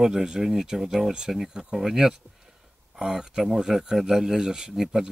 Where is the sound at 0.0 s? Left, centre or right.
Centre.